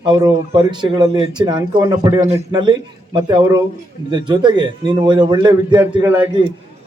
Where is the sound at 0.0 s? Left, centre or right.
Centre.